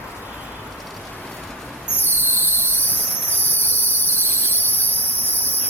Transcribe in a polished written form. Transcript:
(no speech)